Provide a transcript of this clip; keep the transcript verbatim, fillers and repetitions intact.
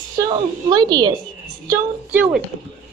So, ladies, don't do it.